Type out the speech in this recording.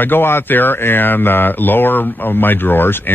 I go out there and lower my drawers.